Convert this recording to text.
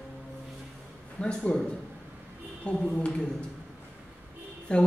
Nice word. Hope we will get it.